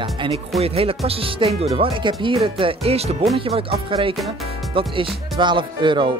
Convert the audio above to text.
Ja, en ik gooi het hele kassasysteem door de war. Ik heb hier het eerste bonnetje wat ik afgereken heb. Dat is €12.